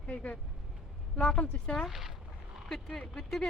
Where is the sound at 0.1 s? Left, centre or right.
Left.